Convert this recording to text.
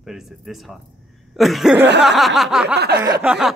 But is it this hot?